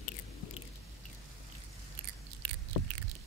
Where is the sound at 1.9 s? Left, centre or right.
Right.